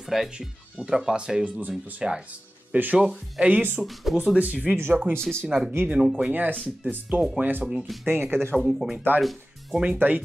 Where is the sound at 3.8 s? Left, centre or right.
Centre.